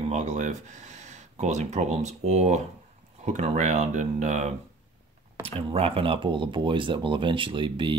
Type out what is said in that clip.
Mogilev causing problems, or hooking around and wrapping up all the boys that will eventually be